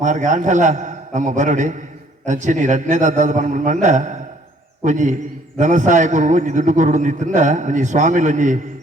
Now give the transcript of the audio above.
ಮಾರ್ಗ ಆಂಡಲ ನಮ್ಮ ಬರೋಡಿ. ಅಂಚೆನಿ ರಡ್ನೇದಾದ ಪನ್ಪಂಡ ಒಂಜಿ ಧನಸಹಾಯ ಕೊರಡು, ಒಂಜಿ ದುಡ್ಡು ಕೊರಡು ಇತ್ತಂಡ ಒಂಜಿ ಸ್ವಾಮಿಲು ಒಂಜಿ.